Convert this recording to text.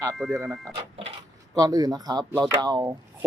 ตัวเดียวกันนะครับ ก่อนอื่นนะครับ เราจะเอา